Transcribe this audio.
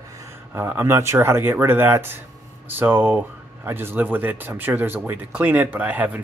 I'm not sure how to get rid of that, so I just live with it. I'm sure there's a way to clean it, but I haven't